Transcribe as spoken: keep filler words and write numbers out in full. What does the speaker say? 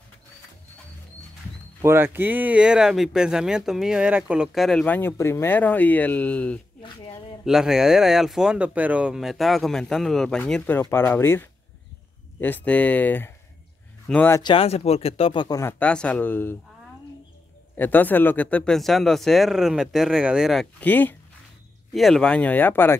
Por aquí era mi pensamiento mío, era colocar el baño primero y el, La regadera. La regadera allá al fondo, pero me estaba comentando el albañil, pero para abrir, este, no da chance porque topa con la taza. Al... Entonces lo que estoy pensando hacer, meter regadera aquí y el baño allá para